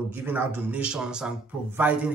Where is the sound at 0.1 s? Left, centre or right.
Centre.